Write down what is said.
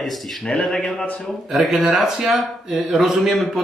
Ist die schnelle Regeneration. Regeneracja, rozumiemy pod